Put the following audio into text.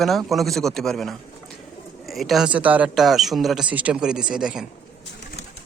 না, কোনো কিছু করতে পারবে না। এটা হচ্ছে তার একটা সুন্দর একটা সিস্টেম করে দিছে, এই দেখেন।